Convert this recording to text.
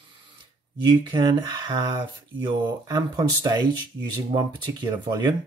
You can have your amp on stage using one particular volume.